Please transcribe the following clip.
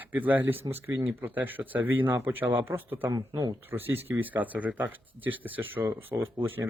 Підлеглість Москві, ні про те, що це війна почала, а просто там, ну, от російські війська. Це вже так тішитися, що словосполучення.